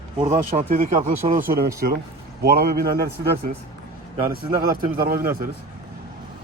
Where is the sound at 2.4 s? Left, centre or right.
Right.